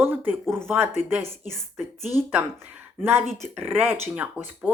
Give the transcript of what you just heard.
Урвати десь із статті там навіть речення ось.